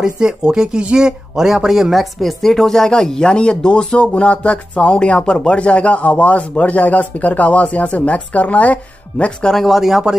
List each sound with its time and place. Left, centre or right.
0.0 s speech: centre; by 8.7 s left
9.5 s speech: centre
9.8 s speech: centre